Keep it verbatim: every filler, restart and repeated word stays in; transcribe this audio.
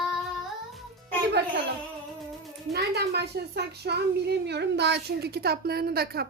Hadi bakalım. Nereden başlasak şu an bilemiyorum. Daha çünkü kitaplarını da kap.